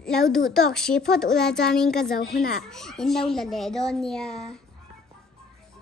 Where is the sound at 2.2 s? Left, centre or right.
Left.